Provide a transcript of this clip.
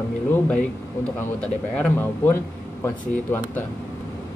Pemilu baik untuk anggota DPR maupun konstituante.